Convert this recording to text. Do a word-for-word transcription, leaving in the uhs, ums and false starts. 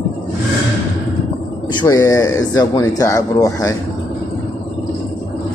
شوية الزبون يتعب روحه.